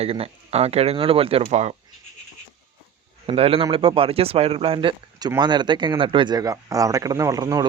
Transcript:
ആ കിഴങ്ങുകൾ പോലത്തെ ഒരു ഭാഗം. എന്തായാലും നമ്മളിപ്പോൾ പറിച്ച സ്പൈഡർ പ്ലാന്റ് ചുമ്മാ നിലത്തേക്ക് അങ്ങ് നട്ടു വെച്ചേക്കാം, അത് അവിടെ കിടന്ന് വളർന്നോളും.